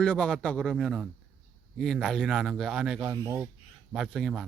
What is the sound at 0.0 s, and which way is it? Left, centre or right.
Speech, centre.